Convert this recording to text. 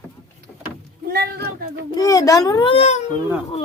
ধান।